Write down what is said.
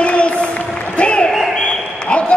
赤。